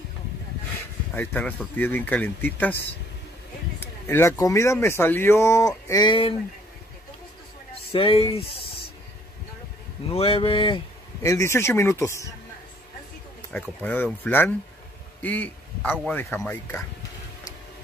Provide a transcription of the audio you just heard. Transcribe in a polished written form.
Ahí están las tortillas bien calientitas. La comida me salió en 6, 9, en 18 minutos. Acompañado de un flan y agua de Jamaica.